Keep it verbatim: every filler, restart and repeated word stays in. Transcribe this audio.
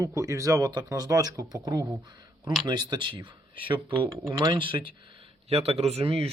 Руку і взяв отак наждачку по кругу крупно і сточив, щоб уменьшити, я так розумію.